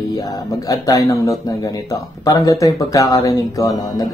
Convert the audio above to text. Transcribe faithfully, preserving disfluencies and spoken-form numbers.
Uh, mag-add tayo ng note na ganito. Parang ganito yung pagkakarinig ko, no? Nag